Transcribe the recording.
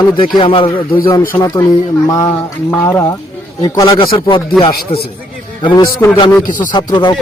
আমি দেখি আমার দুইজন সনাতনী মারা এই কলা গাছের পথ দিয়ে আসতেছে এবং স্কুলগামী কিছু ছাত্ররাও।